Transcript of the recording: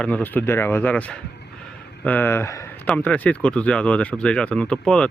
Гарно ростуть дерева. Зараз там треба сітку розв'язувати, щоб заїжджати на то поле.